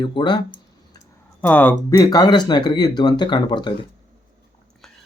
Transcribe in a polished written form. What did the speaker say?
ಕೂಡ ಕಾಂಗ್ರೆಸ್ ನಾಯಕರಿಗೆ ಇದ್ದುವಂತೆ ಕಂಡು ಬರ್ತಾ ಇದೆ.